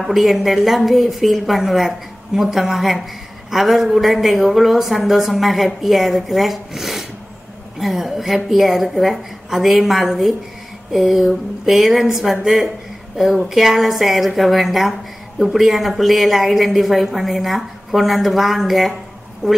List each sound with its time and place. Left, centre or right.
0.0 s a woman's voice: centre
19.4 s speech: centre